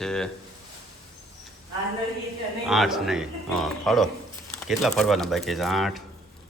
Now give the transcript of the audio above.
છે. 8 નહીં, હા, ફાડો. કેટલા ફાડવાના બાકી છે? 8.